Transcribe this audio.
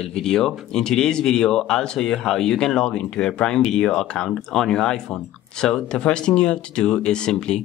Video. In today's video, I'll show you how you can log into your Prime Video account on your iPhone. So the first thing you have to do is simply